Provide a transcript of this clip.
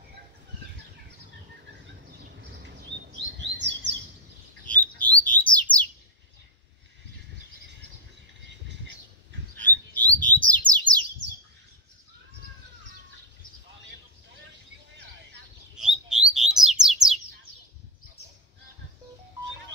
(no speech)